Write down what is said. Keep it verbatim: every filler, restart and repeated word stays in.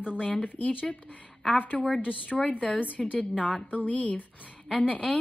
The land of Egypt, afterward destroyed those who did not believe. And the